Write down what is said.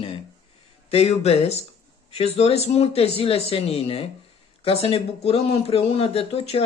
Te iubesc și îți doresc multe zile senine ca să ne bucurăm împreună de tot ceea